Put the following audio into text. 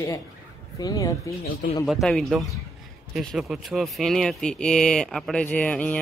ફેની હતી હું તમને બતાવી દઉં. જોઈ શકો છો, ફેની હતી એ આપણે જે અહીંયા.